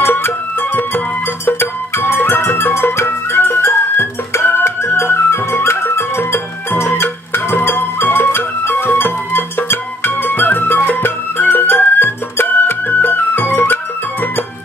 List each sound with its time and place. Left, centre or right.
0.0 s music: left